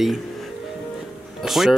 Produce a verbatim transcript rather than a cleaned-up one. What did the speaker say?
A Quick.